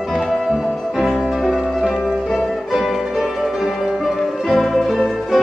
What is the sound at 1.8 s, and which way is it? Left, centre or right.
Music, centre.